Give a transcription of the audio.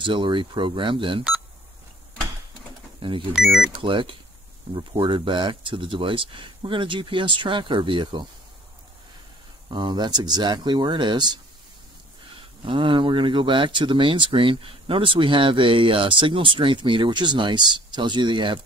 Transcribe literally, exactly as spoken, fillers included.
Auxiliary programmed in, and you can hear it click, reported back to the device. We're gonna G P S track our vehicle. Uh, that's exactly where it is. Uh, we're gonna go back to the main screen. Notice we have a, uh, signal strength meter, which is nice. Tells you that you have